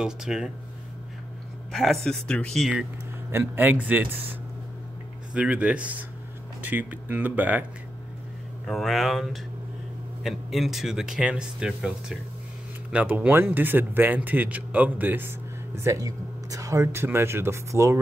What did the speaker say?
Filter passes through here and exits through this tube in the back, around and into the canister filter. Now the one disadvantage of this is that it's hard to measure the flow.